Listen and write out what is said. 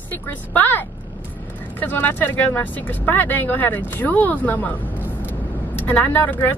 Secret spot. Cause when I tell the girls my secret spot, they ain't gonna have the jewels no more. And I know the girls.